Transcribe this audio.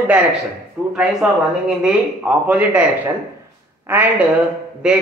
Direction. Two trains are running in the opposite direction and they